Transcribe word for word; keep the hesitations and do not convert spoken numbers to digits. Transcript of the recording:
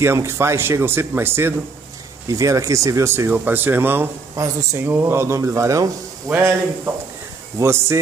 Que amam o que faz, chegam sempre mais cedo e vieram aqui servir o Senhor. Para o seu irmão. Paz do Senhor. Qual é o nome do varão? Wellington. Você.